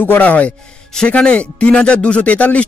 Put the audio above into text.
করা হয়। সেখানে 3243।